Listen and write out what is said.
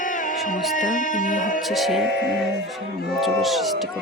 সংস্থা। ইনি হচ্ছে সেই যোগের সৃষ্টি।